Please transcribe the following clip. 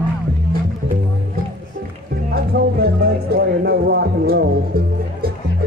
I told that bass player no rock and roll.